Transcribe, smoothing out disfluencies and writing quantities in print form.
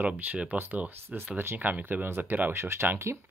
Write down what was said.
Zrobić po prostu ze statecznikami, które będą zapierały się o ścianki.